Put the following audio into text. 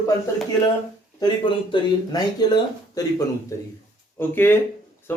रूपांतर केलं तरी पण उत्तर येईल, नाही केलं तरी पण उत्तर येईल. ओके.